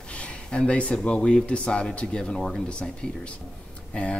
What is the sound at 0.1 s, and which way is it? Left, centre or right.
Speech, centre.